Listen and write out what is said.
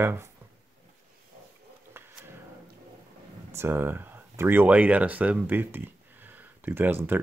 It's 308 out of 750. 2013.